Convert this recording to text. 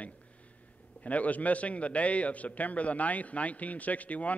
And it was missing the day of September the 9th, 1961.